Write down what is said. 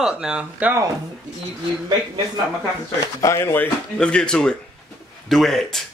Up now. Go on. You messing up my concentration. All right, anyway, let's get to it. Duet.